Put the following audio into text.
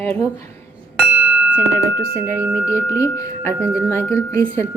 হোক। Sender back to sender immediately. Archangel Michael, please help.